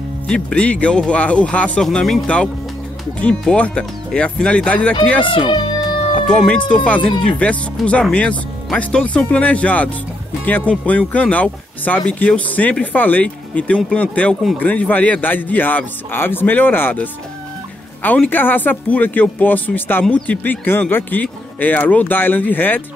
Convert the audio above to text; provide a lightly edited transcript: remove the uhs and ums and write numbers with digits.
de briga ou raça ornamental. O que importa é a finalidade da criação. Atualmente estou fazendo diversos cruzamentos, mas todos são planejados. E quem acompanha o canal sabe que eu sempre falei em ter um plantel com grande variedade de aves, aves melhoradas. A única raça pura que eu posso estar multiplicando aqui é a Rhode Island Red.